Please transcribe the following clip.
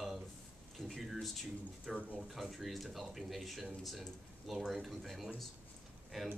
Of computers to third world countries, developing nations, and lower income families. And